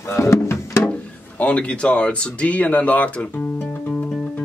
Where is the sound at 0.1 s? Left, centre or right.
Left.